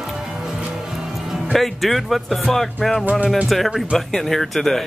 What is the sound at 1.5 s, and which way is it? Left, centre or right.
Speech, centre.